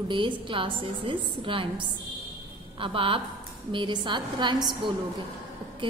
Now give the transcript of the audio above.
Today's classes is rhymes. अब आप मेरे साथ राइम्स बोलोगे। ओके।